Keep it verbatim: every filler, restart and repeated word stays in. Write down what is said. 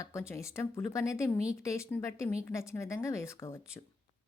నాకు కొంచెం ఇష్టం. పులుపు అనేది మీకు టేస్ట్ని బట్టి మీకు నచ్చిన విధంగా వేసుకోవచ్చు.